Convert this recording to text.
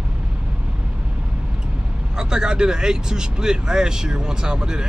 I think I did an 8-2 split last year one time. I did an